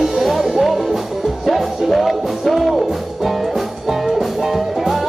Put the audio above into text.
That woman said she loved me so.